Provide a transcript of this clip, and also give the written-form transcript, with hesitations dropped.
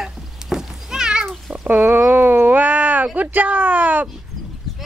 Oh wow, good job.